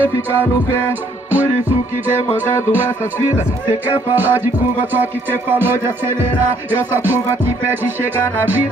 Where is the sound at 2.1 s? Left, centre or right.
Right.